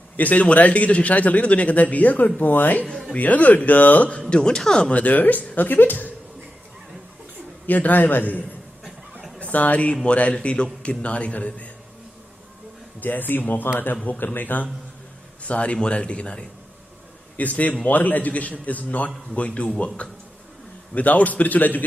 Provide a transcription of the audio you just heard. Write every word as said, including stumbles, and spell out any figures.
इसलिए जो मोरालिटी की जो शिक्षाएं चल रही है ना दुनिया के अंदर, be a good boy, be a good girl, don't harm others, okay बेटा, ये ड्राई वाली है। सारी मोरालिटी लोग किनारे कर देते हैं। जैसे ही मौका आता है भोग करने का, सारी मोरालिटी किनारे। इसलिए moral education is not going to work without spiritual education.